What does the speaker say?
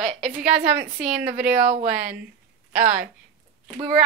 If you guys haven't seen the video when we were